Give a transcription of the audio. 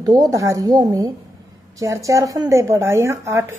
दो धारियों में 4-4 फंदे बढ़ाए हैं, 8।